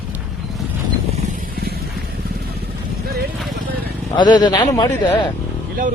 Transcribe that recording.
ಅದೇ ಅದೇ ನಾನು ಮಾಡಿದ್ದೆ.